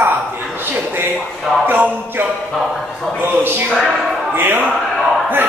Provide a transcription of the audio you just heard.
贤圣地，恭祝贺寿行。